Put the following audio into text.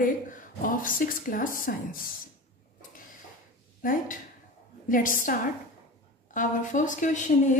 Of 6th class science. Right? Let's start. Our first question